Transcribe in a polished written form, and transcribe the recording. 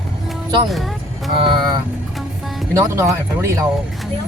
ช่อง พี่น้องตุนอแอนด์แฟมิลี่เรา